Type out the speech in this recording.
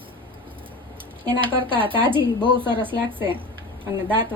એના કરતાં તાજી બહુ સરસ લાગશે અને દાંત.